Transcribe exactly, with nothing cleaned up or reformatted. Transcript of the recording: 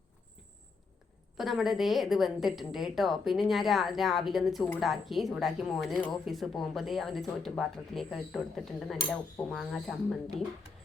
അപ്പോൾ നമ്മുടെ ഇതേ ഇത് വെന്തിട്ടുണ്ട് കേട്ടോ. പിന്നെ ഞാൻ രാവിലെ ഒന്ന് ചൂടാക്കി ചൂടാക്കി മോന് ഓഫീസിൽ പോകുമ്പോൾ ദേ അവന്റെ ചോറ്റും പാത്രത്തിലേക്ക് ഇട്ട് കൊടുത്തിട്ടുണ്ട്. നല്ല ഉപ്പുമാങ്ങ ചമ്മന്തിയും.